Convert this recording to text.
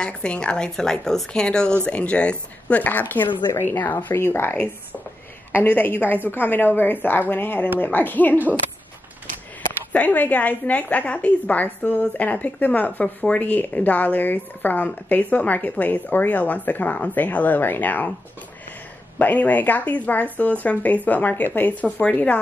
Relaxing, I like to light those candles and just look, I have candles lit right now for you guys. I knew that you guys were coming over, so I went ahead and lit my candles. So anyway, guys, next I got these bar stools and I picked them up for $40 from Facebook Marketplace. Oreo wants to come out and say hello right now. But anyway, I got these bar stools from Facebook Marketplace for $40.